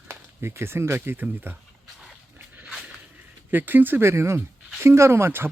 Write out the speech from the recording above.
이렇게 생각이 듭니다. 킹스베리는 흰가루만